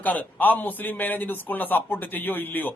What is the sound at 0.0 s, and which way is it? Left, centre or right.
A man's voice, left.